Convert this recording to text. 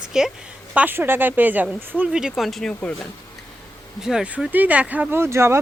আজকে 500 টাকায় পেয়ে যাবেন। Full video continue করবেন। শুরুতেই দেখাবো জবা।